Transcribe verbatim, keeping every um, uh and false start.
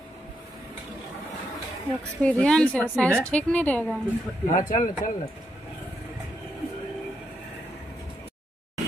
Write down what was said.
Experience है, size ठीक नहीं रहेगा। हाँ चल चल।